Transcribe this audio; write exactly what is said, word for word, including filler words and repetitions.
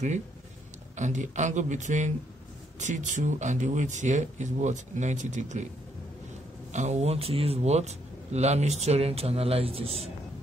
And the angle between T two and the weight here is what? ninety degree. And we want to use what? Lami's theorem to analyze this.